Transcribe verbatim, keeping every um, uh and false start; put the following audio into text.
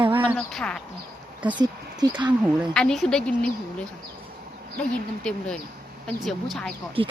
ว่า มันขาดไง กระซิบที่ข้างหูเลย อันนี้คือได้ยินในหูเลยค่ะ ได้ยินเต็มๆเลย เป็นเสียงผู้ชายก่อน กี่